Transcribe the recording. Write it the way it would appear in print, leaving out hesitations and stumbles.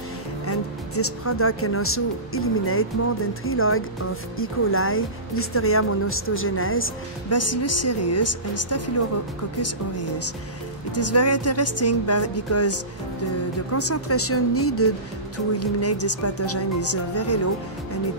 And this product can also eliminate more than 3 log of E. coli, Listeria monocytogenes, Bacillus cereus, and Staphylococcus aureus. It is very interesting because the concentration needed to eliminate this pathogen is very low, and it